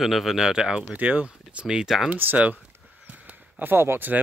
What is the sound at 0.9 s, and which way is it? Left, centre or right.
Speech, right.